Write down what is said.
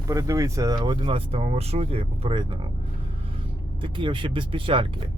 Передивитися в 11 маршруті попередньому. Такі вообще без печальки.